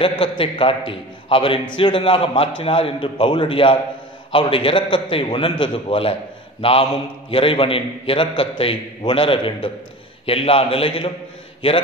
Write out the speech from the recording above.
இரக்கத்தை காட்டி அவரின் சீடனாக மாற்றினார் என்று பவுலடியார் அவருடைய இரக்கத்தை உணர்ந்தது போல நாமும் இறைவனின் இரக்கத்தை உணர வேண்டும். எல்லா நிலையிலும்.